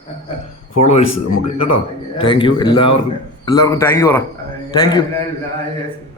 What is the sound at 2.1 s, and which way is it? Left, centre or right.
A man's voice, centre.